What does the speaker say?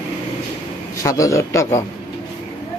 7,000 টাকা।